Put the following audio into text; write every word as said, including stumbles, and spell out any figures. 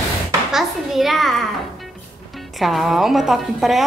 Posso virar? Calma, tá com pressa.